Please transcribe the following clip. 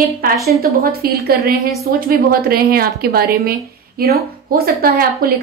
Passion तो बहुत feel कर रहे हैं, सोच भी बहुत रहे हैं आपके बारे में, हो सकता है आपको लेकर।